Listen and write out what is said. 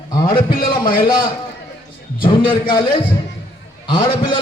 ఆడపిల్లల మహిళా junior college, ఆడపిల్లల.